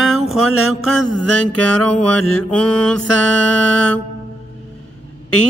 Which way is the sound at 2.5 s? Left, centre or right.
Centre.